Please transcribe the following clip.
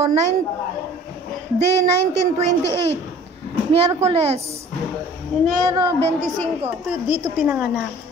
9 D 1928, Miyerkules, Enero 25. Dito pinanganak.